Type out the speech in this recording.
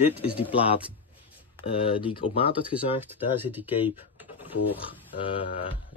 Dit is die plaat die ik op maat had gezaagd. Daar zit die cape voor.